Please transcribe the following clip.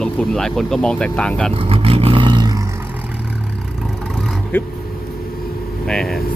ลงทุนหลายคนก็มองแตกต่างกัน ฮึบ แหม